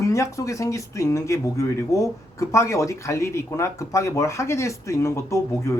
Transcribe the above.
급약속이 생길 수도 있는 게 목요일이고, 급하게 어디 갈 일이 있거나 급하게 뭘 하게 될 수도 있는 것도 목요일.